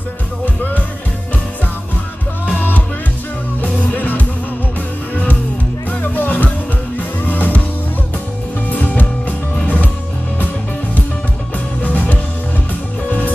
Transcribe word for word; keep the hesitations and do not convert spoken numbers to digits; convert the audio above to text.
Said no, babe. So I wanna go with you. Can I go with you? Play a ball, play with you.